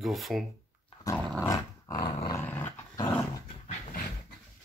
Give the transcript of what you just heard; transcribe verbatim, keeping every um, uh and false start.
Go phone.